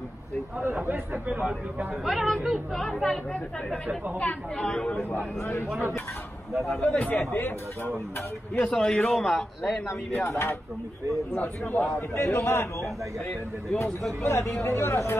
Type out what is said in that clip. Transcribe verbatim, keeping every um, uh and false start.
Allora, questo è quello piccante. Ora con tutto? Sale, pepe, salsamente piccante. Dove siete? Io sono di Roma, lei è namibiana. E te romano? Ora di interiore.